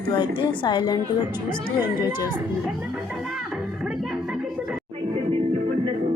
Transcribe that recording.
అయితే సైలెంట్గా చూస్తూ ఎంజాయ్ చేస్తుంది.